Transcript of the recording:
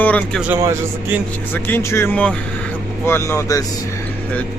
Оранки вже майже закінчуємо. Буквально десь.